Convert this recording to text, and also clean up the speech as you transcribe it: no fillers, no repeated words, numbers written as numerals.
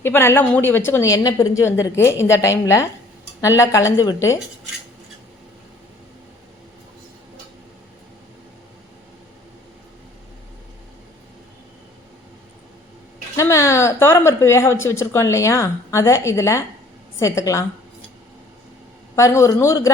இப்போ நல்லா மூடி வச்சு கொஞ்சம் எண்ணெய் பிரிஞ்சு வந்திருக்கு. இந்த டைமில் நல்லா கலந்து விட்டு நம்ம துவரம்பருப்பு வேக வச்சு வச்சுருக்கோம் இல்லையா, அதை இதில் சேர்த்துக்கலாம். பாருங்கள், ஒரு 100 கிராம்.